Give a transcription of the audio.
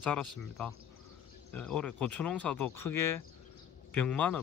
자랐습니다. 올해 고추 농사도 크게 병만